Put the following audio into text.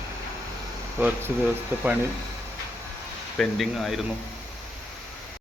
കുറച്ച് ദിവസത്തെ പണി പെൻഡിങ് ആയിരുന്നു.